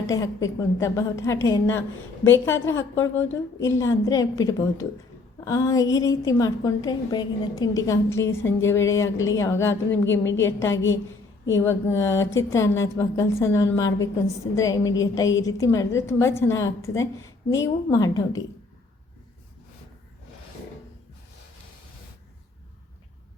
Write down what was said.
ಹಾಕಬೇಕು ಅಂತ ಬಟಾಟೆಯನ್ನು ಬೇಕಾದರೆ ಹಾಕ್ಕೊಳ್ಬೋದು, ಇಲ್ಲ ಅಂದರೆ ಬಿಡ್ಬೋದು. ಈ ರೀತಿ ಮಾಡಿಕೊಂಡ್ರೆ ಬೆಳಗಿನ ತಿಂಡಿಗಾಗಲಿ ಸಂಜೆ ವೇಳೆ ಆಗಲಿ ಯಾವಾಗಾದರೂ ನಿಮಗೆ ಇಮಿಡಿಯೇಟಾಗಿ ಇವಾಗ ಚಿತ್ರಾನ್ನ ಅಥವಾ ಕಲಸನ್ನವನ್ನು ಮಾಡಬೇಕು ಅನಿಸಿದ್ರೆ ಇಮಿಡಿಯೇಟಾಗಿ ಈ ರೀತಿ ಮಾಡಿದ್ರೆ ತುಂಬ ಚೆನ್ನಾಗಾಗ್ತದೆ. ನೀವು ಮಾಡಿ ನೋಡಿ.